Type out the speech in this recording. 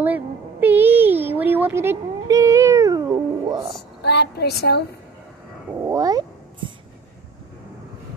It be? What do you want me to do? Slap yourself. What?